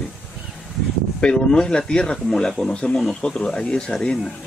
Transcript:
Pero no es la tierra como la conocemos nosotros, ahí es arena.